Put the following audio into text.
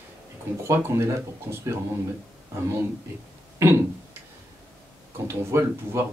Et qu'on croit qu'on est là pour construire un monde, et quand on voit le pouvoir.